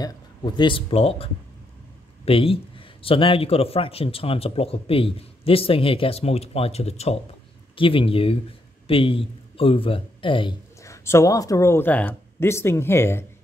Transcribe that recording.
With this block, B. So now you've got a fraction times a block of B. This thing here gets multiplied to the top, giving you B over A. So after all that, this thing here